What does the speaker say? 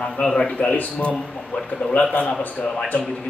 Menangkal radikalisme, membuat kedaulatan apa segala macam gitu.